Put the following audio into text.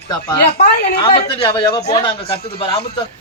பாரு என்னைய பாரு. அமுத்தடி, அவ எவ போனா அங்க கத்துது பாரு. அமுத்த.